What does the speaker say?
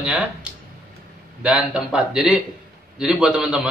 Dan tempat. Jadi buat teman-teman.